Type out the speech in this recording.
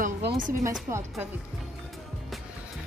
Vamos subir mais pro alto pra ver.